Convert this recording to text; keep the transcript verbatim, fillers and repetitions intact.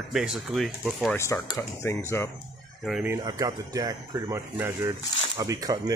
Basically, before I start cutting things up. You know what I mean? I've got the deck pretty much measured. I'll be cutting this.